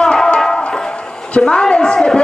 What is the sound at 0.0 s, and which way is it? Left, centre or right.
Music, centre.